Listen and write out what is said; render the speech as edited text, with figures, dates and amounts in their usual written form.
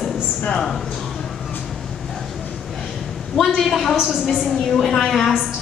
No. One day the house was missing you, and I asked,